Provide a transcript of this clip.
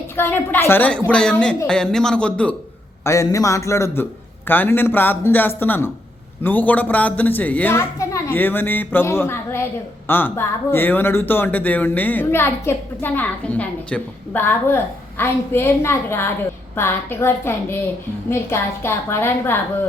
కానీ ఇప్పుడు సరే, ఇప్పుడు అవన్నీ మనకొద్దు, అవన్నీ మాట్లాడొద్దు. కానీ నేను ప్రార్థన చేస్తున్నాను, నువ్వు కూడా ప్రార్థన చేయి. చేస్తున్నానండి. ఏమని ప్రభు? నేను మరలేదు. బాబు. ఏమని అడుగుతావు అంటే దేవుణ్ణి? ఇప్పుడు అది చెప్తాను, ఆకండి. చెప్పు. బాబు, ఆయన పేరు నాకు రాదు, పాట కూడా తండ్రి, మీరు కాసి కాపాడండి బాబు.